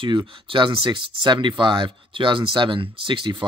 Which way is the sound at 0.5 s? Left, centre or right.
Right.